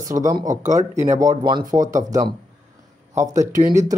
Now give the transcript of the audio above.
Rhythm occurred in about 1/4 of them. Of the 23